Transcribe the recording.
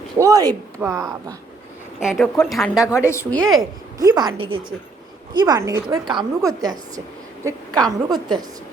ওরে বাবা, এতক্ষণ ঠান্ডা ঘরে শুয়ে কি ভার লেগেছে, কি ভার লেগেছে। ওই কামড়ু করতে আসছে, কামড়ু করতে আসছে।